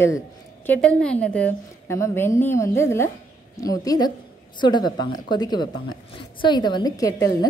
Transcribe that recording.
கெட்டல்னா என்னது? நம்ம வெந்நீர் வந்து இதில் ஊற்றி இதை சுட வைப்பாங்க, கொதிக்க வைப்பாங்க. ஸோ இதை வந்து கெட்டல்னு.